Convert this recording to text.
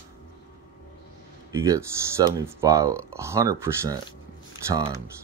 You get 7,500% times.